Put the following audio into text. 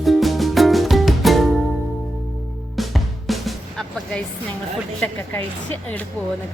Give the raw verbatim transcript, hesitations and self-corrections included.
അപ്പൊ ഗൈസ്, ഞങ്ങൾ ഫുഡൊക്കെ കഴിച്ച് അങ്ങോട്ട് പോകുന്നു.